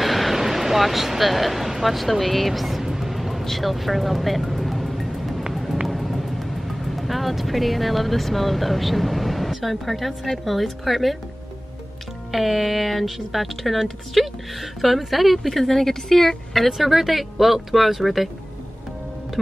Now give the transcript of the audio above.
Watch the waves, chill for a little bit. Oh, it's pretty, and I love the smell of the ocean. So I'm parked outside Molly's apartment, and she's about to turn onto the street. So I'm excited because then I get to see her, and it's her birthday. Well, tomorrow's her birthday.